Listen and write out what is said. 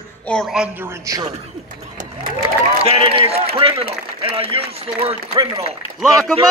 or underinsured. That it is criminal, and I use the word criminal. Lock 'em